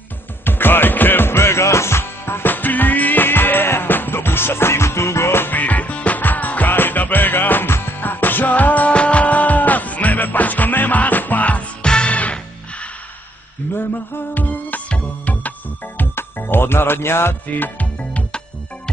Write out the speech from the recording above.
Кај ќе бегаш ти? До гуша си у дугови. Кај да бегам јас? Не бе, пачко, нема спас. Нема спас. Од народњаци.